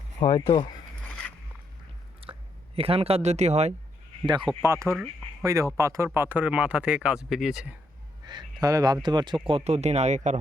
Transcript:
হয়তো এখানকার যদি হয়, দেখো পাথর, ওই দেখো পাথর, পাথরের মাথা থেকে গাছ বেরিয়েছে, তাহলে ভাবতে পারছো কত দিন আগেকার।